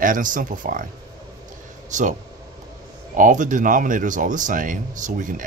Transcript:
Add and simplify. So all the denominators are the same, so we can